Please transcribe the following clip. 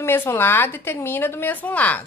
Do mesmo lado e termina do mesmo lado.